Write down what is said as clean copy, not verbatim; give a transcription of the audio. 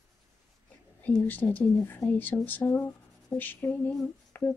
I use that in the face also for shading.